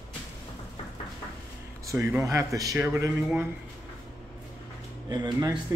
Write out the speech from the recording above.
So you don't have to share with anyone. And the nice thing